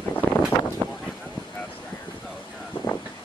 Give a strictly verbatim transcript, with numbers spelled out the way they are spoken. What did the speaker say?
More pattern here. Oh, yeah.